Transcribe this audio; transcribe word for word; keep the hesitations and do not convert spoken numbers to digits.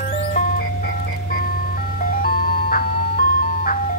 (no speech)